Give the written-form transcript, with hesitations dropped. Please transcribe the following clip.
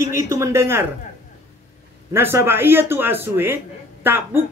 Itu mendengar. Nasaba iyatu asue tabbukka.